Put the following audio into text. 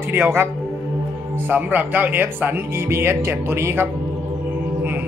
ทีเดียวครับ สำหรับเจ้า Epson EBS 7 ตัวนี้ครับ